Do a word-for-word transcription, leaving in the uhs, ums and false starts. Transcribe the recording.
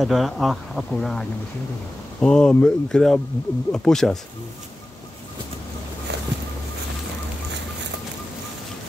Andũ a kũraga nyamũ cia njogu. Oh, me- kĩrĩa poachers.